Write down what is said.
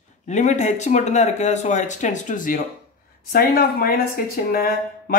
Limit h மட்டும்தான் இருக்குது. So h tends to 0. Sine of minus h என்ன?